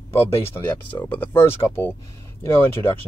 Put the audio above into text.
Well, based on the episode, but the first couple, you know, introduction.